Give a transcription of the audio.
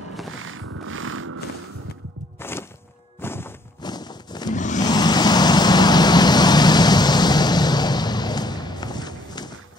(no speech)